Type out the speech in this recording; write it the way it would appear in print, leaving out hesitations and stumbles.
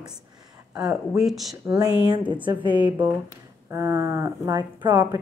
Which land is available, like property.